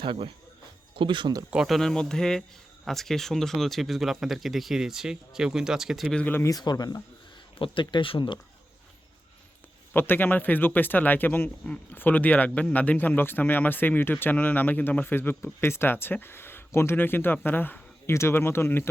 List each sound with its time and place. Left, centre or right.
0.0 s speech: right
1.6 s speech: centre
6.1 s speech: left
6.6 s speech: left
7.6 s speech: left
9.9 s speech: left